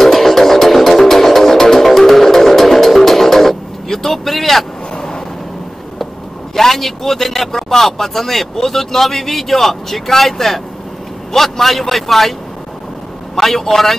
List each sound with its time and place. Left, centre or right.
0.0 s music: centre
4.9 s vehicle: left
6.5 s a man's voice: centre
13.4 s a man's voice: centre